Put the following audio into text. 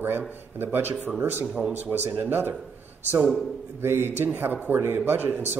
And the budget for nursing homes was in another. So they didn't have a coordinated budget, and so